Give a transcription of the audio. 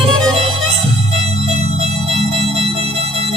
(no speech)